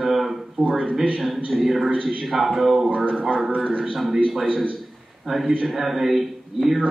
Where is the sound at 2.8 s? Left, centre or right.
Right.